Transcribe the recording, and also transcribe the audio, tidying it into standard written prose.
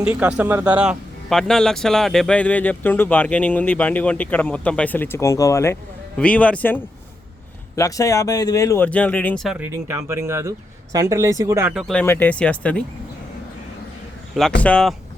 Customer ధర 14,75,000 చెప్తుండు, bargaining ఉంది. బండి కొంటే ఇక్కడ మొత్తం పైసలు ఇచ్చి కొనుక్కోవాలి. వి version 1,55,000 original reading sir, reading tampering కాదు. సెంట్రల్ ఏసీ కూడా auto climate AC వస్తుంది. లక్ష.